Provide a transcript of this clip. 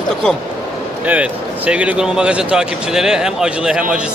Com. Evet, sevgili Gurme Magazin takipçileri, hem acılı hem acısız.